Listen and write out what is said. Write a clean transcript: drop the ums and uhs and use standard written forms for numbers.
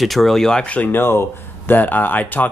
Tutorial, you'll actually know that I talked